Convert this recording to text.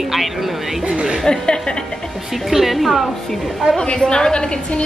I don't know. I do it. She clearly she do. Okay, so now we're gonna continue.